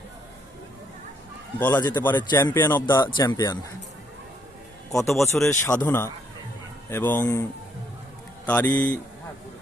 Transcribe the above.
বলা যেতে পারে champion of the champion. কত বছরের সাধনা এবং তারই।